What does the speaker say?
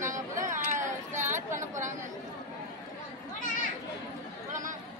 நாங்கள் இப்போ தான் ஸ்டார்ட் பண்ண போகிறாங்க. போலாமா?